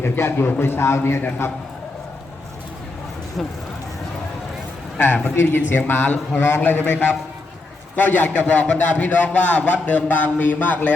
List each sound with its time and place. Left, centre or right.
0.0 s a man's voice: left
4.9 s a man's voice: left